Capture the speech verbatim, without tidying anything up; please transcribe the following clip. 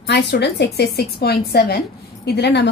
Hi students, exercise six point seven. இதுல நம்ம.